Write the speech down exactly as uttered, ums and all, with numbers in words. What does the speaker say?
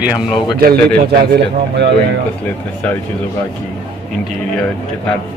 हम लोगों को जल्दी पहुंचा दे लखनऊ, मज़ा आ जाएगा। इंटरेस्ट लेते हैं सारी चीज़ों का कि इंटीरियर कितना।